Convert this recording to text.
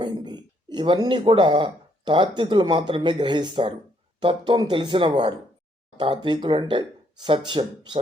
ఇవన్నీ కూడా తాత్వికులు మాత్రమే గ్రహిస్తారు. తత్వం తెలిసిన వారు. తాత్వికులు అంటే సత్యం.